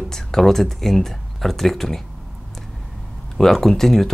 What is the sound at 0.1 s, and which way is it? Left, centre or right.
Speech, centre.